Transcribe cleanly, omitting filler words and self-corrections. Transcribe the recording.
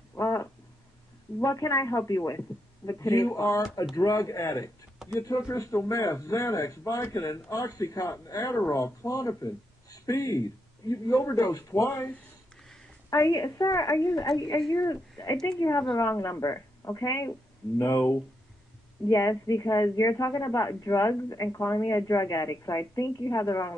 Well, what can I help you with today's You are a drug addict. You took crystal meth, Xanax, Vicodin, OxyContin, Adderall, Klonopin, Speed. You overdosed twice. Are you, sir, are you, I think you have the wrong number, okay? No. Yes, because you're talking about drugs and calling me a drug addict, so I think you have the wrong